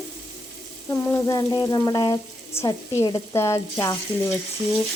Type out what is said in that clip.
നമ്മൾ നമ്മുടെ ചട്ടി എടുത്ത ഗ്യാസിൽ വെച്ചു.